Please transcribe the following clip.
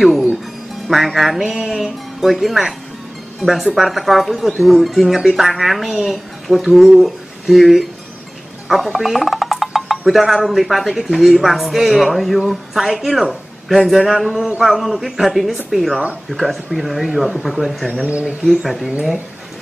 Yo, mangkane kowe iki nek Mbah Supar teko kuwi kudu diingeti tangane, kudu di apa kuwi? Buta karo mripate iki diwaske. Oh, ayo. Saiki lho, belanjananmu koyo ngono kuwi bathine sepiro? Juga sepiro yo, aku bakulan jangan ngene iki batine.